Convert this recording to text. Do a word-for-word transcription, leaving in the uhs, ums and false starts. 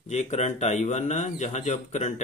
ये current I one है, जहां जब करंट।